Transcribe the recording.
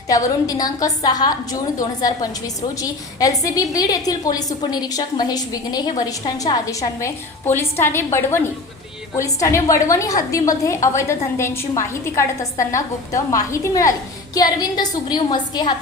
त्यावरून दिनांक 6 जून 2025 रोजी LCB Beed येथील पोलीस उपनिरीक्षक महेश विघ्ने हे वरिष्ठांच्या आदेशान्वये पोलीस ठाणे वडवणी हद्दीमध्ये अवैध धंद्यांची माहिती काढत असताना गुप्त माहिती मिळाली की अरविंद सुग्रीव मस्के हा.